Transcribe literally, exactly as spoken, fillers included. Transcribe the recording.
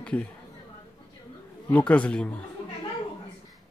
Aqui. Lucas Lima.